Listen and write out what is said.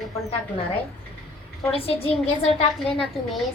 पण टाकणार आहे. थोडेसे झिंगे जर टाकले ना तुम्ही.